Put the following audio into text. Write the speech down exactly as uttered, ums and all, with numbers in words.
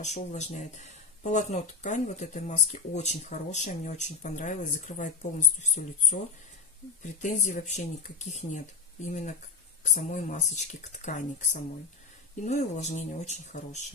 Хорошо увлажняет. Полотно ткань вот этой маски очень хорошая, мне очень понравилось, закрывает полностью все лицо. Претензий вообще никаких нет. Именно к, к самой масочке, к ткани, к самой. И ну и увлажнение очень хорошее.